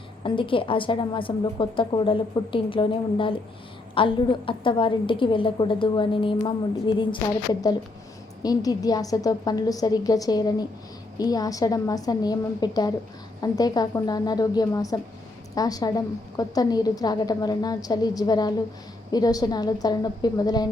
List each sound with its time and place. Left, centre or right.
0.2 s a woman's voice: left
8.4 s a woman's voice: centre